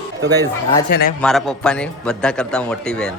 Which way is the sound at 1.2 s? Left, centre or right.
Centre.